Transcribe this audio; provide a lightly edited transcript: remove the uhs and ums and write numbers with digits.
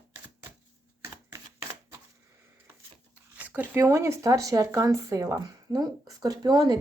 Скорпіонів старший аркан сила. Ну, скорпіони.